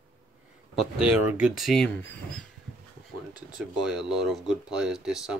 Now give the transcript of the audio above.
But they are a good team. Wanted to buy a lot of good players this summer.